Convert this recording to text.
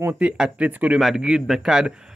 Afwonte Atlético de Madrid nan kad.